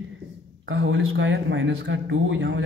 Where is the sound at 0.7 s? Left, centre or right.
Right.